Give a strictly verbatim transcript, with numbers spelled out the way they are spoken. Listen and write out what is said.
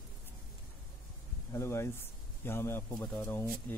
Hello guys, यहाँ मैं आपको बता रहा हूँ।